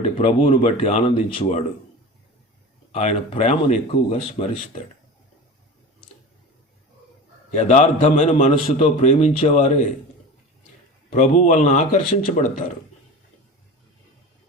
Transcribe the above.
ప్రభువును బట్టి ఆనందించేవాడు ఆయన ప్రేమను ఎక్కువగా స్మరిస్తాడు. యథార్థమైన మనస్సుతో ప్రేమించేవారే ప్రభు వలన ఆకర్షించబడతారు.